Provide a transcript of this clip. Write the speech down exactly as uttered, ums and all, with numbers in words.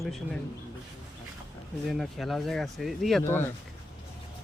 বেশি নেই। এই যে না খেলার জায়গা আছে, এদিকে তো অনেক।